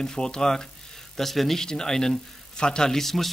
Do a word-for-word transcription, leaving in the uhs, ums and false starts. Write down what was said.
Vortrag, dass wir nicht in einen Fatalismus